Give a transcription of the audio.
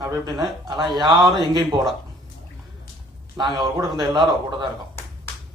அப்படி இப்படின்னு. ஆனால் யாரும் எங்கேயும் போகல. நாங்கள் அவர் கூட இருந்த எல்லாரும் அவர் கூட தான் இருக்கோம்.